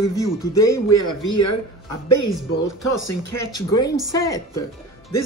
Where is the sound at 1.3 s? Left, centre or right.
Left.